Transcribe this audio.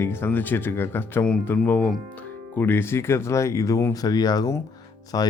சந்திச்சிட்டு இருக்க கஷ்டமும் துன்பமும் கூடிய சீக்கிரத்தில் இதுவும் சரியாகும். சாய்.